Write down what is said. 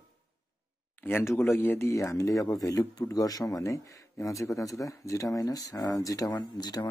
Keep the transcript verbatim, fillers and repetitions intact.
N टूको लागि यदि हामीले अब भ्यालु पुट गर्छौँ भने यसमा चाहिँ कति आउँछ त? Zeta minus zeta one zeta one।